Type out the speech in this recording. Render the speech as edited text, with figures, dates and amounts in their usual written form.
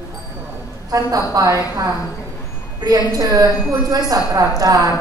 ท่านต่อไปค่ะ เรียนเชิญผู้ช่วยศาสตราจารย์